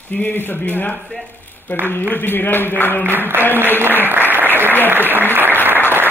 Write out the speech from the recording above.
Tinini Sabina per gli ultimi rally delle Dolomiti Family.